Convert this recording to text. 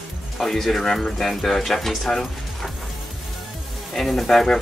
A lot easier to remember than the Japanese title. And in the back we have